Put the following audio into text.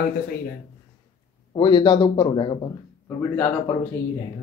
तो सही रहे। वो ये ज़्यादा ऊपर हो जाएगा पर। पर बेटे ज़्यादा ऊपर भी सही रहेगा।